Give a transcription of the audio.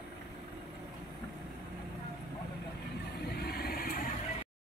(no speech)